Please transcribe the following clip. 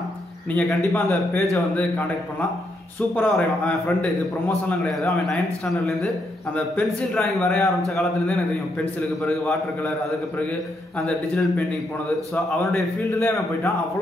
நீங்கள் கண்டிப்பாக அந்த பேஜை வந்து காண்டாக்ட் பண்ணலாம். சூப்பராக வரைவான். அவன் ஃப்ரெண்டு, இது ப்ரொமோஷன்லாம் கிடையாது. அவன் 9th ஸ்டாண்டர்ட்லேருந்து அந்த பென்சில் டிராயிங் வரைய ஆரம்பித்த காலத்துலேருந்தே எனக்கு தெரியும். பென்சிலுக்கு பிறகு வாட்டர் கலர், அதுக்கு பிறகு அந்த டிஜிட்டல் பெயிண்டிங் போனது. ஸோ அவனுடைய ஃபீல்டுலேயே அவன் போயிட்டான். அவ்வளோ.